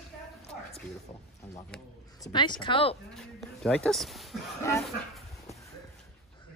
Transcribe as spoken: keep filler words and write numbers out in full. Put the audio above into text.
It's beautiful. I love it. It's a beautiful truck. Nice coat. Do you like this? Yeah.